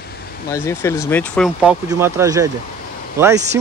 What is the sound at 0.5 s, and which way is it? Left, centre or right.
Speech, centre.